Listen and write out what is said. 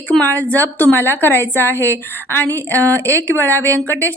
एक माळ जप तुम्हाला करायचा आहे आणि एक वेळा व्यंकटेश.